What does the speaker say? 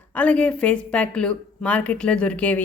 అలాగే ఫేస్ ప్యాక్లు మార్కెట్లో దొరికేవి.